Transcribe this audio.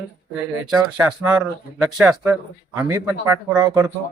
याच्यावर शासनावर लक्ष असतं, आम्ही पण पाठपुरावा करतो.